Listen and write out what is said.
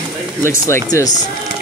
Looks like this.